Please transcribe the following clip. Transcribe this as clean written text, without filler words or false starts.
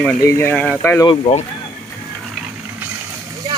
Mình đi tới lui ruộng.